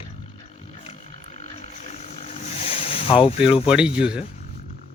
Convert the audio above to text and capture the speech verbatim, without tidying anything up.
આવું પીળું પડી ગયું છે.